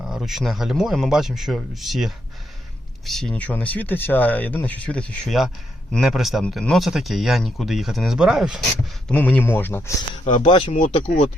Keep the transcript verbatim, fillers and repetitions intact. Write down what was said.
Ручне гальмо, і ми бачимо, що всі, всі нічого не світиться. Єдине, що світиться, що я не пристебнутий. Ну, це таке, я нікуди їхати не збираюсь, тому мені можна. Е, Бачимо от таку от.